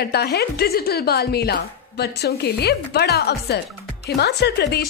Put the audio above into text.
करता है डिजिटल बाल मेला, बच्चों के लिए बड़ा अवसर। हिमाचल प्रदेश।